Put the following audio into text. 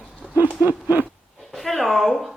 Hello.